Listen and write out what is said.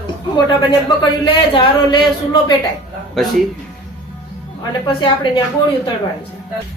મોટા બને બકડીયું લે, ઝારો લે, સુલો પેટાય. પછી? અને પછી આપણે ત્યાં ગોળીઓ તળવાની છે.